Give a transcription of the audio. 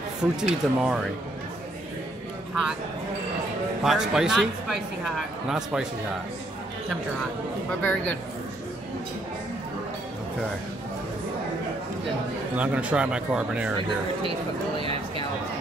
Frutti di Mare. Hot. Hot, spicy? Not spicy hot. Not spicy hot. Temperature hot, but very good. Okay. Good. I'm not going to try my carbonara here. Taste, but really I have scallops.